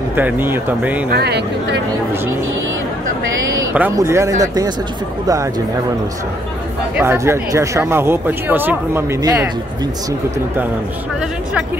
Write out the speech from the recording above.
Um terninho também, né? Ah, é, que um terninho feminino também. Pra mulher ainda tem essa dificuldade, né, Vanusa? De achar uma roupa, tipo assim, pra uma menina de 25, 30 anos. Mas a gente já criou.